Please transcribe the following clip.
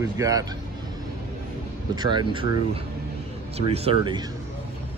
We've got the tried and true 330.